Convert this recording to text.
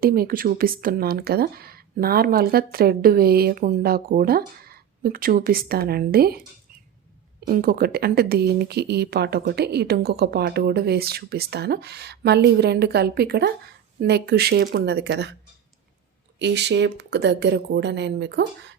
మీకు చూపిస్తున్నాను కదా, నార్మల్గా థ్రెడ్ వేయకుండా కూడా మీకు చూపిస్తానండి. ఇంకొకటి అంటే దీనికి ఈ పార్ట్ ఒకటి, ఇటు ఇంకొక పార్ట్ కూడా వేసి చూపిస్తాను. మళ్ళీ ఇవి రెండు కలిపి ఇక్కడ నెక్ షేప్ ఉన్నది కదా, ఈ షేప్ దగ్గర కూడా నేను మీకు